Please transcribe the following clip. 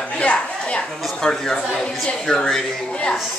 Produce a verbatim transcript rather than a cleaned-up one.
Yeah, yeah. He's part of the art world. He's curating. Yeah. He's